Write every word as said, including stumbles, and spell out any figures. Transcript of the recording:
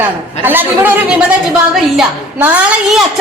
അല്ലാതെ ഇവിടെ ഒരു വിമത വിഭാഗം ഇല്ല. നാളെ ഈ അച്ഛ.